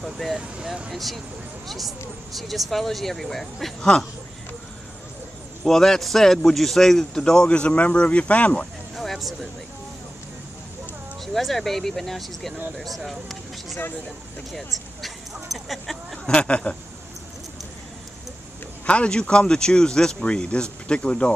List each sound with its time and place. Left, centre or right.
0.0 s speech: centre
0.4 s speech: centre
0.9 s speech: centre
5.6 s a man's voice: centre; by 8.6 s left
8.9 s a sound: centre
11.3 s speech: centre
14.5 s vehicle: centre
15.5 s a sound: centre
16.3 s speech: centre
18.9 s a man's voice: centre